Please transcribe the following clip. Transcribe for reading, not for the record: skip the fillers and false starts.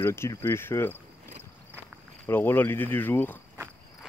Jackie le pêcheur. Alors voilà l'idée du jour.